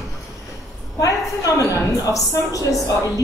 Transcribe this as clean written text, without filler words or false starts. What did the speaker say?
Why the phenomenon of sumptuous or